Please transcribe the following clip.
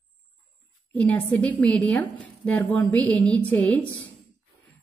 In acidic medium, there won't be any change.